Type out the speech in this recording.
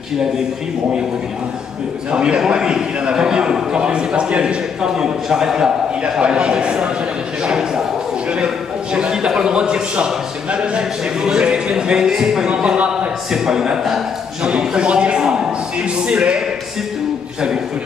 Qu'il avait pris, bon, il revient. Tant mieux pour lui. Tant mieux, tant mieux, tant mieux, tant mieux. J'arrête là. Il a pas J'arrête là. Jackie, t'as pas le droit de dire ça. C'est malhonnête. Mais c'est pas une attaque. J'avais cru comprendre. S'il vous plaît. C'est tout. J'avais cru.